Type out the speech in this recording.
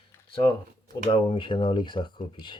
Co udało mi się na OLX-ach kupić?